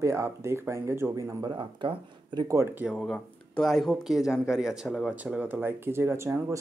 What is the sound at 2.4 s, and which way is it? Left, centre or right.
Speech, right.